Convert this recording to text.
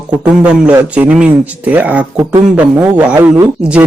కుటుంబంలో జన్మించితే ఆ కుటుంబము వాళ్ళు.